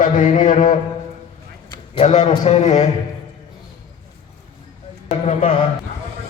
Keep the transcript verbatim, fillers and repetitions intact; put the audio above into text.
ಹಿರಿಯರು ಎಲ್ಲರೂ ಸೇರಿ ಕಾರ್ಯಕ್ರಮ.